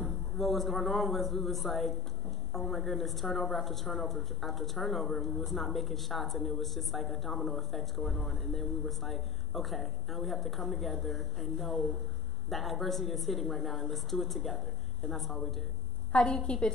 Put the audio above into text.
What was going on was we was like, oh my goodness, turnover after turnover after turnover, and we was not making shots, and it was just like a domino effect going on. And then we was like, okay, now we have to come together and know that adversity is hitting right now, and let's do it together. And that's all we did. How do you keep it